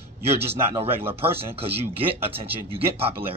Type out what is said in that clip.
You're just not no regular person because you get attention, you get popularity.